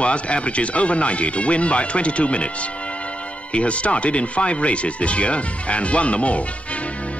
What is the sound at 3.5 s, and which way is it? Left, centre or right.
Speech, left.